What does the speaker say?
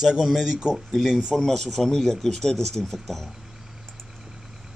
Se haga un médico y le informe a su familia que usted está infectado.